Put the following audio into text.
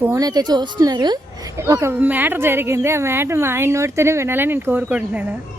Phone అయితే చూస్తున్నారు. ఒక మ్యాటర్ జరిగింది, ఆ మ్యాటర్ మా ఆయన నోటితోనే వినాలని నేను కోరుకుంటున్నాను.